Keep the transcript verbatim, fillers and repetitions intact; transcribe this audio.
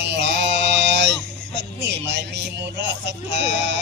หลายบัดนี้ไม่มีมูลศรัทธา